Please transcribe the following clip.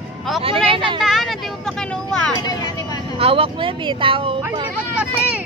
Hawak mo na 100, hindi mo pa kinuha. Hawak mo na, bitaw pa. Ay, likot kasi.